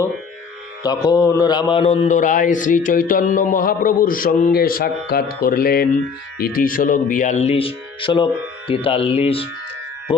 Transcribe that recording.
তখন রামানন্দ রায় শ্রী চৈতন্য মহাপ্রভুর সঙ্গে সাক্ষাৎ করলেন। ইতি শ্লোক 42, শ্লোক 43।